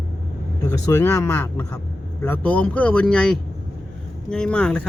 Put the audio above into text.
แล้วก็สวยงามมากนะครับ แล้วตัวอำเภอเพิ่นใหญ่ ใหญ่มากเลยครับ